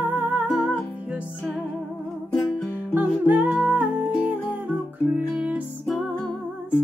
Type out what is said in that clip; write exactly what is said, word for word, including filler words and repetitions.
Have yourself a merry little Christmas.